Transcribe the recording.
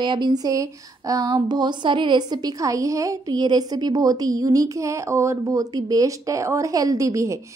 Soybean से बहुत सारी रेसिपी खाई है, तो ये रेसिपी बहुत ही यूनिक है और बहुत ही बेस्ट है और हेल्दी भी है।